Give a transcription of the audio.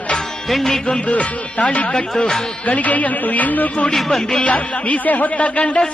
ಹೆಣ್ಣಿಗೊಂದು ತಾಳಿ ಕಟ್ಟು ಗಳಿಗೆಯಂತೂ ಇನ್ನೂ ಕೂಡಿ ಬಂದಿಲ್ಲ. ಮೀಸೆ ಹೊತ್ತ ಗಂಡ.